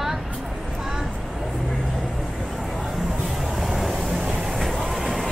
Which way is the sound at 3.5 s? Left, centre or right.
Centre.